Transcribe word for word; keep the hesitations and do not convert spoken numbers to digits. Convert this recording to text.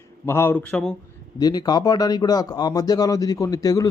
మహావృక్షము. దీన్ని కాపాడడానికి కూడా ఆ మధ్యకాలంలో దీనికి కొన్ని తెగులు.